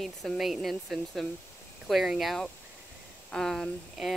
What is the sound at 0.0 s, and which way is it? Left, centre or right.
Speech, centre.